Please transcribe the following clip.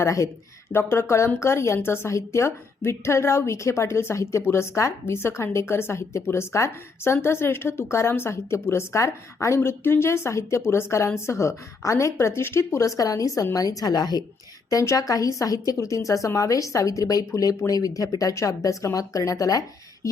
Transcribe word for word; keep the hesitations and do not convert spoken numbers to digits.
आहेत. डॉक्टर कळमकर यांचं साहित्य विठ्ठलराव विखे पाटील साहित्य पुरस्कार, वि स खांडेकर साहित्य पुरस्कार, संतश्रेष्ठ तुकाराम साहित्य पुरस्कार आणि मृत्युंजय साहित्य पुरस्कारांसह अनेक प्रतिष्ठित पुरस्कारांनी सन्मानित झालं आहे. त्यांच्या काही साहित्यकृतींचा समावेश सावित्रीबाई फुले पुणे विद्यापीठाच्या अभ्यासक्रमात करण्यात आलाय.